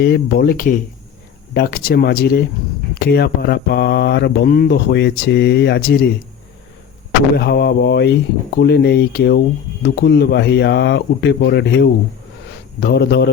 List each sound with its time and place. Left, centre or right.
0.0 s speech: left
7.3 s speech: left